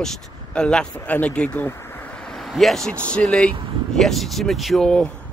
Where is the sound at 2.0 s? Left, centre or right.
Centre.